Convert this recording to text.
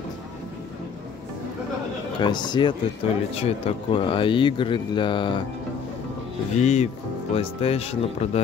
Кассеты, то ли что это такое. А игры для Wii, PlayStation продают.